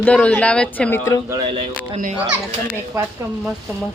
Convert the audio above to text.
દરરોજ લાવે જ છે મિત્રો. અને તમને એક વાત કહું, મસ્ત મસ્ત.